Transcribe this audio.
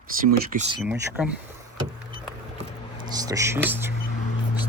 Сімочка, сімочка. 106.